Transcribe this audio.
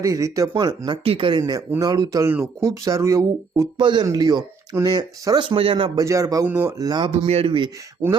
રીતે પણ નક્કી કરીને ઉનાળુ તલનું ખૂબ સારું એવું ઉત્પાદન લ્યો અને સરસ મજાના બજાર ભાવનો લાભ મેળવી.